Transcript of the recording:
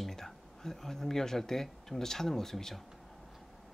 한 3개월 살 때 좀 더 차는 모습이죠.